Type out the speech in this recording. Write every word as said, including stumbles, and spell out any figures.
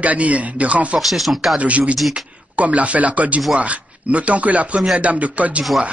Ghanéen de renforcer son cadre juridique comme l'a fait la Côte d'Ivoire. Notons que la première dame de Côte d'Ivoire,